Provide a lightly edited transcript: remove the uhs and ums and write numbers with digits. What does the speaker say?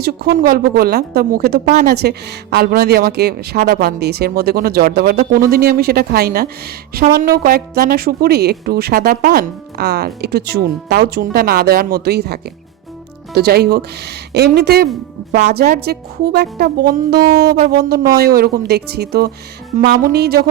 কিছুক্ষণ গল্প করলাম, তা মুখে তো পান আছে, আলপনা দিয়ে আমাকে সাদা পান দিয়েছে, এর মধ্যে কোনো জর্দা ফর্দা কোনোদিনই আমি সেটা খাই না, সামান্য কয়েক দানা সুপুরি, একটু সাদা পান আর একটু চুন, তাও চুনটা না দেওয়ার মতোই থাকে। তো যাই হোক, এমনিতে বাজার যে খুব একটা বন্ধ আবার বন্ধ নয়ও এরকম দেখছি। তো মামুনি যখন